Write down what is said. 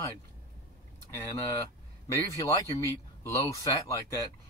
And maybe if you like your meat low fat like that,